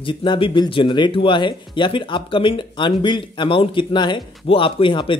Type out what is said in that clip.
जितना भी bill generate हुआ है या फिर upcoming unbilled amount कितना है वो आपको यहाँ पे।